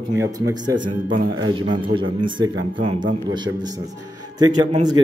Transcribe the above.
Bakımı yaptırmak isterseniz bana Ercüment Hocam Instagram kanalından ulaşabilirsiniz. Tek yapmanız